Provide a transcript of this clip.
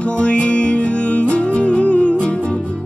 You.